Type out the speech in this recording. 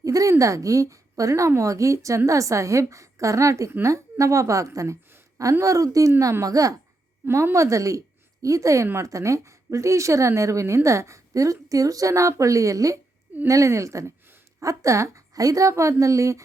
ಇದರಿಂದಾಗಿ ಪರಿಣಾಮವಾಗಿ ಚಂದಾ ಸಾಹೇಬ್ ಕರ್ನಾಟಕನ ನವಾಬ ಆಗ್ತಾನೆ. ಅನ್ವರುದ್ದೀನ್ನ ಮಗ ಮೊಹಮ್ಮದ್ ಅಲಿ ಈತ ಏನು ಮಾಡ್ತಾನೆ? ಬ್ರಿಟಿಷರ ನೆರವಿನಿಂದ ತಿರುಚನಾಪಳ್ಳಿಯಲ್ಲಿ ನೆಲೆ ನಿಲ್ತಾನೆ. ಅತ್ತ ಹೈದರಾಬಾದ್ನಲ್ಲಿ.